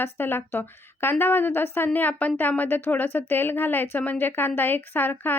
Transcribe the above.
जास्त लागतो. कांदा भाजत असताना आपण त्यामध्ये थोडंसं तेल घालायचं, म्हणजे कांदा एकसारखा.